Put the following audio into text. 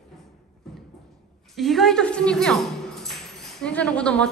意外と普通に行くやん。姉ちゃんのこと。